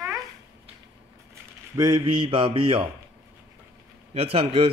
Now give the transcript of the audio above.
Baby 芭比哦，要唱歌。